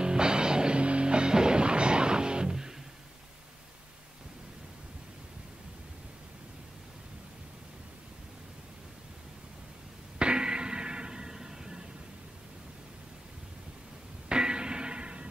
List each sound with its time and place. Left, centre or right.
0.0 s music: right
10.1 s a sound: right
14.3 s music: right